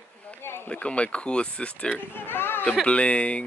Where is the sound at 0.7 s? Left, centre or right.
Left.